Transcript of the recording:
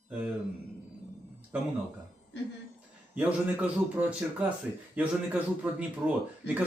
Комуналка. Мгм. Я вже не кажу про Черкаси, я вже не кажу про Дніпро, не кажу.